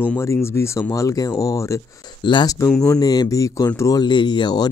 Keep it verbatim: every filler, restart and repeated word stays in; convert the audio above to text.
Roman rings भी संभल गए और लास्ट में उन्होंने भी कंट्रोल ले लिया। और।